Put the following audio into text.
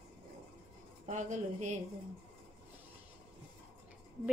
पागल हो रहे हैं।